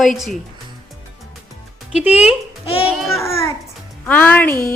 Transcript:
किती? एकच. आणि.